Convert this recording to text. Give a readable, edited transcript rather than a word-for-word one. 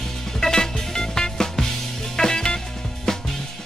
(no speech)